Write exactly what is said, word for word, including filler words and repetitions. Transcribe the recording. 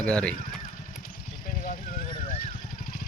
గారి.